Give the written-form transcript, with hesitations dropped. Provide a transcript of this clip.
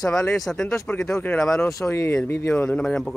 Chavales, atentos porque tengo que grabaros hoy el vídeo de una manera un poco